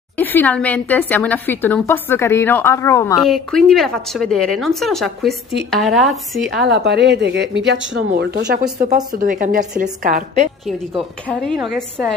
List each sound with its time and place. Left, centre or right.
0.2 s a woman's voice: centre
3.2 s speech: centre
6.7 s a woman's voice: right
11.0 s speech: centre